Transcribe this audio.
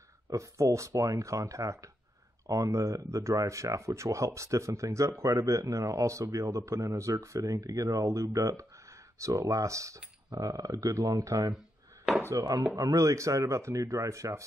a full spline contact on the drive shaft, which will help stiffen things up quite a bit. And then I'll also be able to put in a Zerk fitting to get it all lubed up so it lasts a good long time. So I'm really excited about the new drive shaft.